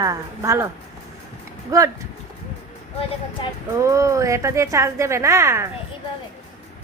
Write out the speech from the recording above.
ভালো, গুড। ও, এটা দিয়ে চার্জ দেবে না? এইভাবে।